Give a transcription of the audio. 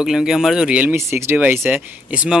क्योंकि हमारा जो Realme 6 device है इसमें।